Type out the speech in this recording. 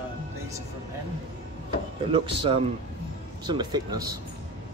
These are for a pen. It looks similar thickness.